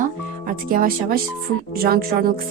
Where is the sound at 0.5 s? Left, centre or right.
Right.